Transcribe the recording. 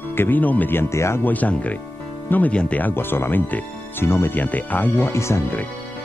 Que vino mediante agua y sangre, no mediante agua solamente, sino mediante agua y sangre.